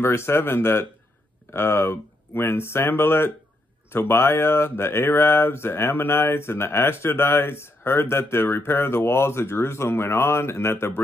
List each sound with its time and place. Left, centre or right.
0.0 s speech: left